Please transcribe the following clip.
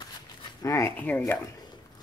All right, here we go.